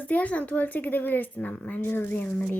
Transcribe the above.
Hızlı yersen tuvalete gidebilirsin ama bence hızlı yememeliyim.